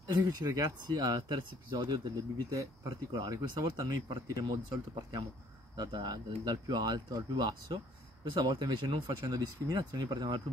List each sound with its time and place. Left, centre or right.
0.1 s speech: right
2.5 s speech: right
2.9 s speech: right
9.2 s speech: right